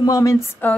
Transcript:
Moments.